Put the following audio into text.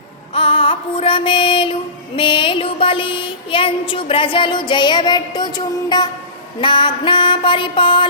ఆపురమేలు మేలు బలి ఎంచు ప్రజలు జయవెట్టుచుండ నాజ్ఞా పరిపాల.